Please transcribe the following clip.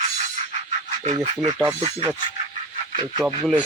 এই যে ফুলের টব দেখতে পাচ্ছ, এই টবগুলো।